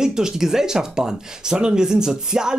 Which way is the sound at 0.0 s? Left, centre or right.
Centre.